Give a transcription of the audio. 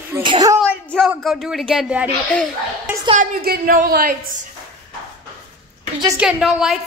Go do it again, Daddy. This time you get no lights. You just get no lights.